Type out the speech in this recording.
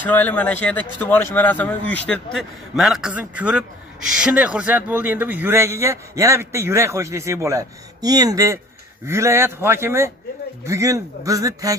Chiroyli mana shu yerda kutib olish marosimini uyushtiribdi. Mani qizim ko'rib shunday xursand bo'ldi. Endi bu yuragiga yana bitta yurak qo'shdi desak bo'ladi. Endi viloyat hokimi bugun bizni.